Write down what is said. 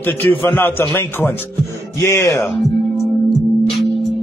The juvenile delinquent. Yeah.